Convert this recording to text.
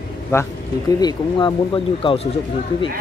Vâng, thì quý vị cũng muốn có nhu cầu sử dụng thì quý vị.